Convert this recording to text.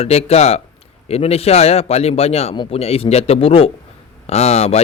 Merdeka. Indonesia ya paling banyak mempunyai senjata buruk.